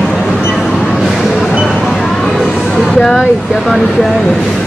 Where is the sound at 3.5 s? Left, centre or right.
Centre.